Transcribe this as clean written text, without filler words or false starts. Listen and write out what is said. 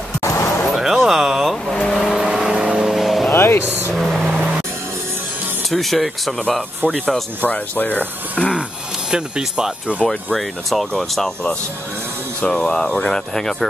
Hello. Nice. Two shakes and about 40,000 fries later. Came to B spot to avoid rain. It's all going south of us. So we're gonna have to hang up here.